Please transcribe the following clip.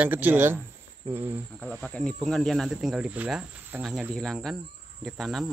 Yang kecil kan? Nah, kalau pakai nibung kan dia nanti tinggal dibelah, tengahnya dihilangkan, ditanam,